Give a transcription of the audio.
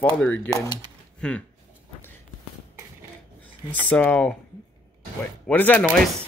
Father again. So, wait, what is that noise?